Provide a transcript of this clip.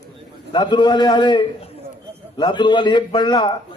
लातूरवाले आले, लातूरवाले एक पडला.